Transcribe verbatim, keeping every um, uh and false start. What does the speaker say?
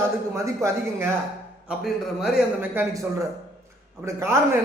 அதுக்கு மதிப்பு அதிகங்க அப்படின்ற மாதிரி அந்த மெக்கானிக் சொல்கிறார். அப்படி காரணம்.